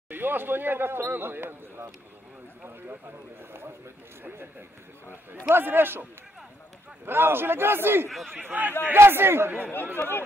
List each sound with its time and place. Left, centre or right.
0.1 s speech: right
3.5 s speech: right
5.5 s speech: right
7.1 s speech: right
8.4 s a man's voice: right
8.8 s speech: right
9.9 s speech: left